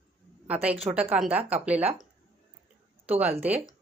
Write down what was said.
आता एक छोटा कांदा कापलेला तो घालते.